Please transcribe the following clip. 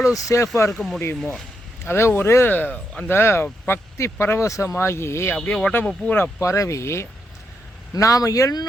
சேஃபாக இருக்க முடியுமோ, அதாவது ஒரு அந்த பக்தி பரவசமாகி அப்படியே உடம்பு பூரா பரவி நாம் என்ன.